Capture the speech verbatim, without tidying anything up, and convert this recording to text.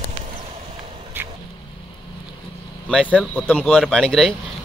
Myself Uttam Kumar Panigrahi.